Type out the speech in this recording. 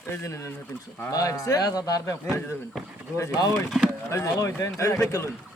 এই যে নিলেন 300। ভাই, 1000 ধার দেও। এই যে দেখুন। ভাই, ভালোই দেন। এই যে দেখে লইন।